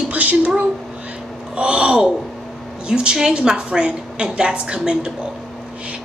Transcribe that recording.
Pushing through. Oh, you've changed, my friend, and that's commendable.